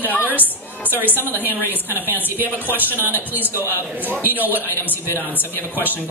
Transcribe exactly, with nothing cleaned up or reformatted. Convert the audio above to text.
Dollars. Sorry, some of the handwriting is kind of fancy. If you have a question on it, please go up. You know what items you bid on, so if you have a question,